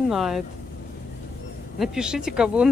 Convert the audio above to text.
Напишите, кого он.